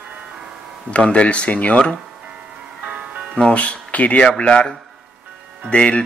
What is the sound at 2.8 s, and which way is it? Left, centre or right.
Music, right.